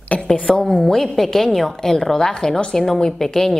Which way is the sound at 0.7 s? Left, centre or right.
Centre.